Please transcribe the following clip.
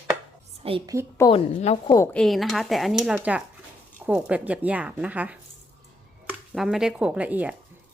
ใส่พริกป่นเราโขลกเองนะคะ แต่อันนี้เราจะโขลกแบบหยาบๆนะคะ เราไม่ได้โขลกละเอียด